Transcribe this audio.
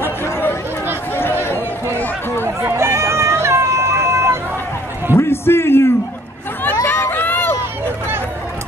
We see you.